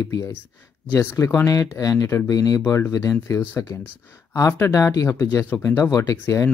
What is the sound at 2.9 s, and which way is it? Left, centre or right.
Speech, left.